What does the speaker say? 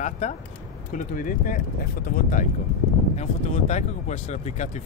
Quello che vedete è fotovoltaico. È un fotovoltaico che può essere applicato in